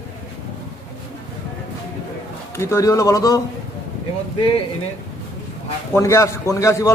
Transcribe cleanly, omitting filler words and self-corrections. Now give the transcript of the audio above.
কি তৈরি হলো বলো তো? এর মধ্যে এনে কোন গ্যাস, কোন গ্যাসই বল?